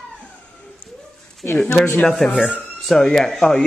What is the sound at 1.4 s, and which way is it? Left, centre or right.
Speech, left.